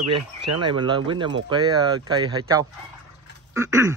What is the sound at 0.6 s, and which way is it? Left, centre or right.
Speech, centre.